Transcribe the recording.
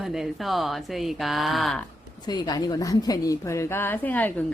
에서 저희가 아니고 남편이 벌가 생활건강.